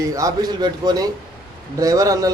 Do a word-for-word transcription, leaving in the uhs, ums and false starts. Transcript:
ఆఫీసులు పెట్టుకొని డ్రైవర్ అన్న.